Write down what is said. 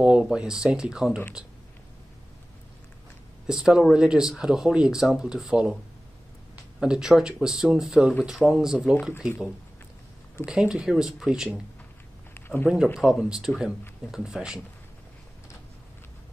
All by his saintly conduct. His fellow religious had a holy example to follow, and the church was soon filled with throngs of local people who came to hear his preaching and bring their problems to him in confession.